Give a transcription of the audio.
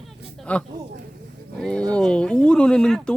เอา โอ้ อู้ นู่นหนึ่งตั